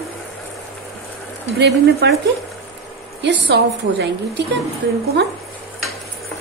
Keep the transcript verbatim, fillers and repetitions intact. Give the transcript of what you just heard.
Gravy में पड़ के ये सॉफ्ट हो जाएंगी, ठीक है। तो इनको हम।